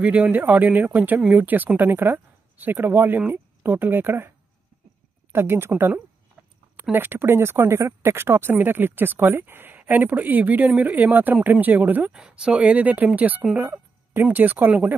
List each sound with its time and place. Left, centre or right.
0.0 s speech: right
5.3 s speech: right
6.8 s speech: right
12.1 s speech: centre
13.6 s music: right
14.3 s speech: right